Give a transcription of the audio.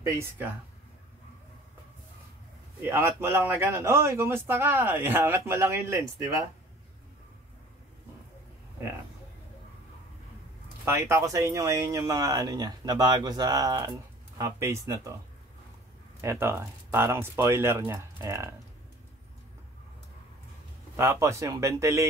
Face ka. Iangat mo lang na ganun. Oy, kumusta ka? Iangat mo lang yung lens, di ba? Ayan. Pakita ko sa inyo ngayon yung mga ano niya, na bago sa ano, half face na to. Ito, parang spoiler niya. Ayan. Tapos yung ventilation.